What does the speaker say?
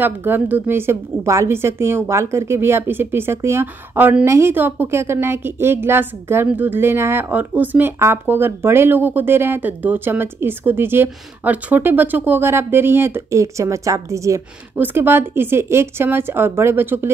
आप गर्म दूध में इसे उबाल भी सकती हैं, उबाल करके भी आप इसे पी सकती हैं। और नहीं तो आपको क्या करना है कि एक गिलास गर्म दूध लेना है और उसमें आपको अगर बड़े लोगों को दे रहे हैं तो 2 चम्मच इसको दीजिए और छोटे बच्चों को अगर आप दे रही हैं तो 1 चम्मच आप दीजिए। उसके बाद इसे 1 चम्मच और बड़े बच्चों के लिए।